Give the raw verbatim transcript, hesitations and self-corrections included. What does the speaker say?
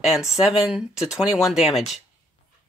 and seven to twenty-one damage.